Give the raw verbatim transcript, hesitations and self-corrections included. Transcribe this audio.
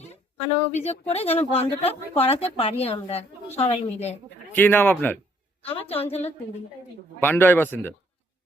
মানে অভিযোগ করে যেন বন্ধটা করাতে পারি আমরা সবাই মিলে। কি নাম আপনার? আমার চঞ্চলা তুলি। পান্ডুয়ায় বাসিন্দা।